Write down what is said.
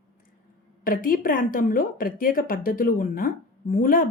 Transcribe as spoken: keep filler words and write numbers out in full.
ప్రతి ప్రాంతంలో ప్రత్యేక పద్ధతులు ఉన్న మూల.